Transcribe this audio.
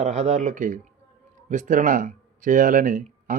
రహదారులకి విస్తరణ చేయాలని.